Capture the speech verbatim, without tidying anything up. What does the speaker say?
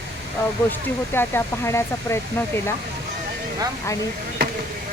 अ, गोष्टी होत्या त्या पाहण्याचा प्रयत्न केला आणि.